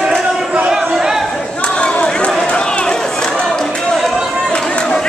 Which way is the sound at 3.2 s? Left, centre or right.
Centre.